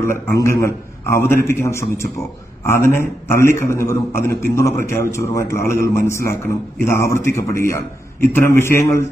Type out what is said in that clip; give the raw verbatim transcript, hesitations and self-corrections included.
അംഗങ്ങൾ അവതരിപ്പിക്കാൻ ശ്രമിച്ചപ്പോൾ അതിനെ തള്ളിക്കളഞ്ഞവരും അതിന് പിന്തുണ പ്രഖ്യാപിച്ചവരുമായിട്ടുള്ള ആളുകൾ മനസ്സിലാക്കണം, ഇത് ആവർത്തിക്കപ്പെടുകയാണ്. ഇത്തരം വിഷയങ്ങൾ.